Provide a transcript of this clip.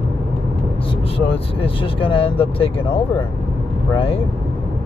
So it's just going to end up taking over, right?